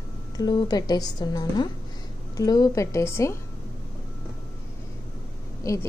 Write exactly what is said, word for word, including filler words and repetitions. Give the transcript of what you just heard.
Glue పెట్టేస్తున్నాను. Glue పెట్టేసి ఇది.